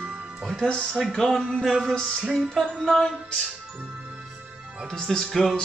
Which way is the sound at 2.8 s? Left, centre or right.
Centre.